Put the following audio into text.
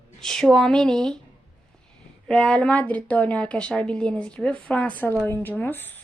Tchouameni. Real Madrid'de oynuyor arkadaşlar, bildiğiniz gibi. Fransalı oyuncumuz.